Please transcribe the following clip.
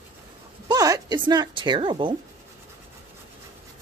But it's not terrible.